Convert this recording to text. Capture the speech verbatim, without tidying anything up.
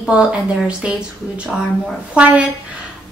And there are states which are more quiet.